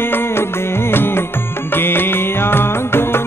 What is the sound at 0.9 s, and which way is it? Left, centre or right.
Music, left.